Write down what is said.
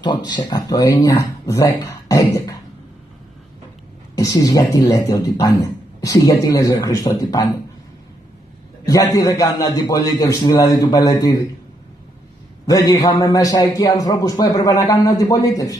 8%, 9, 10, 11. Εσείς γιατί λέτε ότι πάνε; Εσύ γιατί λες, ρε Χριστό, ότι πάνε; Γιατί δεν κάνουν αντιπολίτευση δηλαδή του Πελετίδη; Δεν είχαμε μέσα εκεί ανθρώπους που έπρεπε να κάνουν αντιπολίτευση;